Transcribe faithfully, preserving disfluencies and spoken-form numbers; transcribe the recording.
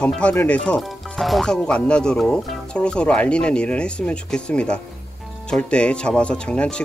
전파를 해서 사건 사고가 안 나도록 서로서로 알리는 일을 했으면 좋겠습니다. 절대 잡아서 장난치고.